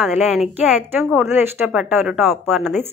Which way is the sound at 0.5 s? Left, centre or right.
Right.